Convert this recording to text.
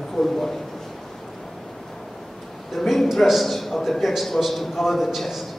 Whole body. The main thrust of the text was to cover the chest.